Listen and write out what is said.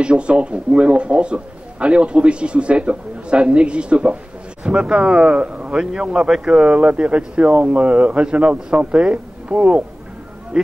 Région centre ou même en France, allez en trouver 6 ou 7, ça n'existe pas. Ce matin, réunion avec la direction régionale de santé pour